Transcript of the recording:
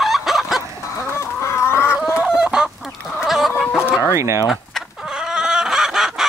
All right now.